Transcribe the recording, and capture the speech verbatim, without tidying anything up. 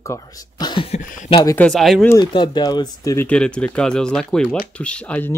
Cars. Now, because I really thought that was dedicated to the cars. I was like, wait, what? To sh- I need.